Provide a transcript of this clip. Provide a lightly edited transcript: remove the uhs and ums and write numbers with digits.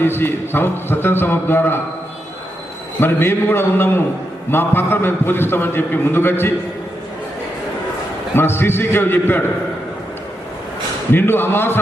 చేసి సత్యం సంస్థ ద్వారా మరి మేము కూడా ఉన్నాము, మా పాత్ర మేము పోషిస్తామని చెప్పి ముందుకొచ్చి మన సీసీకే చెప్పాడు. నిండు అమాస.